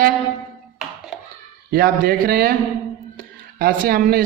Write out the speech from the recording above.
ये आप देख रहे हैं, ऐसे हमने।